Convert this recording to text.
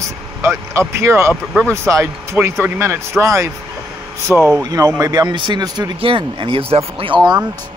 Up here, up at Riverside, 20, 30 minutes drive. So, you know, maybe I'm going to see this dude again. And he is definitely armed.